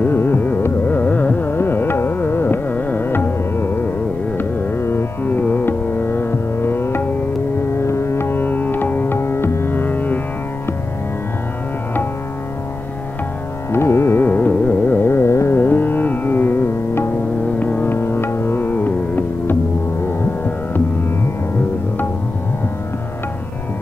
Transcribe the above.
(no speech)